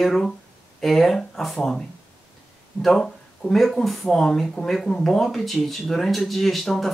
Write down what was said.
É a fome. Então, comer com fome, comer com bom apetite, durante a digestão está